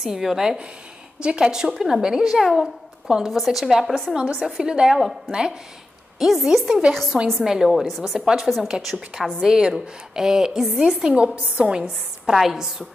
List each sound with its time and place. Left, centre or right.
0.0 s a woman's voice: centre
3.1 s a woman's voice: centre
3.3 s a woman's voice: centre
4.4 s a woman's voice: centre
6.1 s a woman's voice: centre
6.9 s a woman's voice: centre
11.3 s a woman's voice: right
12.3 s a woman's voice: centre